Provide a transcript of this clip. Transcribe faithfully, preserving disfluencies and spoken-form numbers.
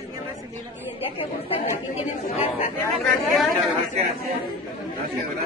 Bien recibida. Y el día que gusten, aquí tienen su casa. Gracias. Gracias. Gracias.